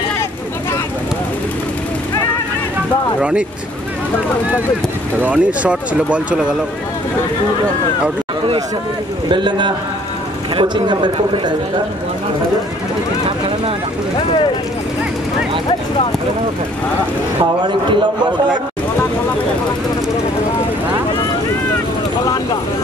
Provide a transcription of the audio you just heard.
রনিত, রনির শট ছিল, বল চলে গেল আউট। বেলডাঙ্গা কোচিং ক্যাম্পের প্রোপ্রাইটার। আবার একটি লম্বা শট।